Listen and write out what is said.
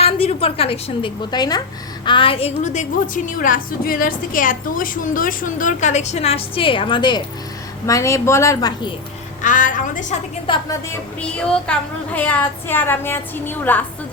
চান্দির উপর কালেকশন দেখবো, তাই না? আর এগুলো দেখবো হচ্ছে নিউ রাসু জুয়েলার্স থেকে। এত সুন্দর সুন্দর কালেকশন আসছে আমাদের, মানে বলার বাহিরে। আর আমাদের সাথে কিন্তু আপনাদের প্রিয় কামরুল ভাইয়া আছে, আর আমি আছি নিউ রাসু।